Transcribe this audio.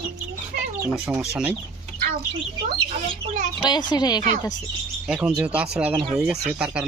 কোনো সমস্যা নাই। এখন যেহেতু আসর আজান হয়ে গেছে, তার কারণে।